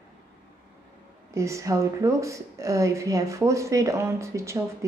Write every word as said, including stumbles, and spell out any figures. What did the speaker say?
This is how it looks. Uh, if you have force fade on, switch off.